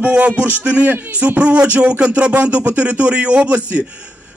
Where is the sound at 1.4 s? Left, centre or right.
Right.